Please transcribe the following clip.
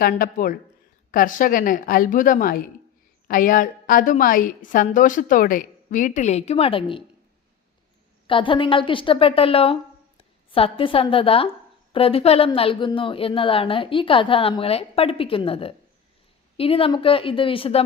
കണ്ടപ്പോൾ കർഷകന് അത്ഭുതമായി. അയാൾ അതുമായി സന്തോഷത്തോടെ വീട്ടിലേക്ക് മടങ്ങി. കഥ നിങ്ങൾക്കിഷ്ടപ്പെട്ടല്ലോ? സത്യസന്ധത പ്രതിഫലം നൽകുന്നു എന്നതാണ് ഈ കഥ നമ്മളെ പഠിപ്പിക്കുന്നത്. ഇനി നമുക്ക് ഇത് വിശദ.